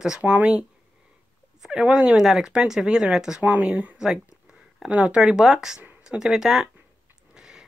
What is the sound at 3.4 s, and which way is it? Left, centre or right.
Speech, right.